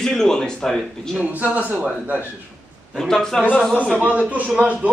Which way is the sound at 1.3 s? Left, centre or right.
Right.